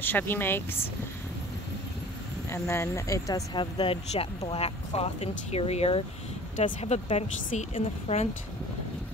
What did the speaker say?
Chevy makes. And then it does have the jet black cloth interior. It does have a bench seat in the front.